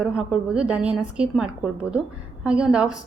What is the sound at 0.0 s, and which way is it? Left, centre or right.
A woman's voice, centre.